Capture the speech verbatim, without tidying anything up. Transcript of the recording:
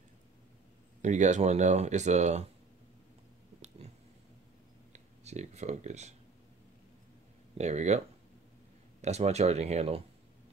If you guys wanna know, it's a, see if you can focus. There we go. That's my charging handle.